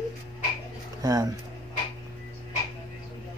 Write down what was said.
Ayan.